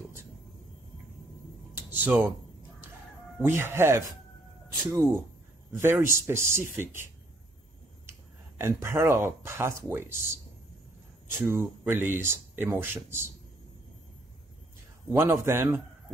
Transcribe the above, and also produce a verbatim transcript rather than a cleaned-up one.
So we have two very specific and parallel pathways to release emotions. One of them